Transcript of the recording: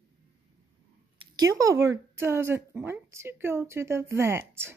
Gilliver doesn't want to go to the vet.